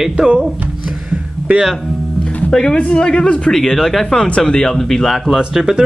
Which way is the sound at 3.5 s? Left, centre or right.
Centre.